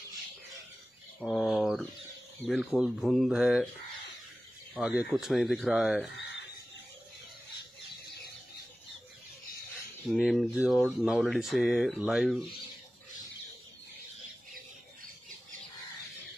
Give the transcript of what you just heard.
और बिल्कुल धुंध है, आगे कुछ नहीं दिख रहा है। नीमजोड़ नावलड़ी से ये लाइव।